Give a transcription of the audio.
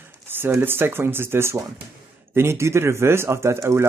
So let's take for instance this one. Then you do the reverse of that overlap.